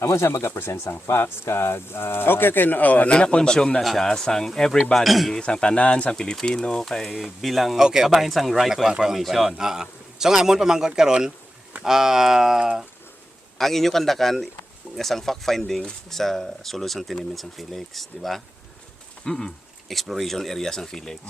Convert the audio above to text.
Amo siya maga-present sang facts kag Okay, okay, no, oh, gina-consume na siya sang everybody, sang tanan, sang Pilipino, kay bilang kabahin sang right to information. So, ang amon pamangkot karon, ang inyo Kandakan nga sang fact finding sa sulod sang tenement sang Philex, di ba? Exploration area sang Philex.